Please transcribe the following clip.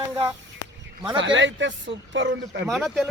మన అయితే సూపర్ ఉంది. మన తెలుగు.